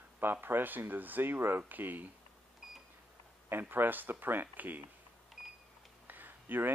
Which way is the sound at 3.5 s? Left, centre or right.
Right.